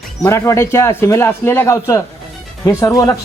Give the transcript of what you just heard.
मराठवाड्याच्या सीमेला असलेल्या गावचं हे सर्व लक्ष.